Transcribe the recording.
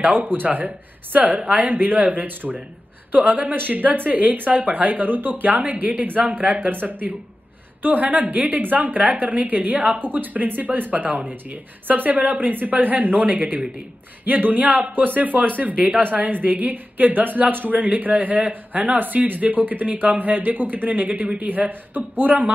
Doubt पूछा है, sir I am below average student, तो अगर मैं शिद्दत से एक साल पढ़ाई करूं तो क्या मैं gate exam crack कर सकती हूँ? तो है ना, gate exam crack करने के लिए आपको कुछ प्रिंसिपल्स पता होने चाहिए। सबसे पहला प्रिंसिपल है नो नेगेटिविटी। ये दुनिया आपको सिर्फ और सिर्फ डेटा साइंस देगी कि 10 लाख स्टूडेंट लिख रहे हैं, है ना, सीट्स देखो कितनी कम है, देखो कितनी नेगेटिविटी है, तो पूरा।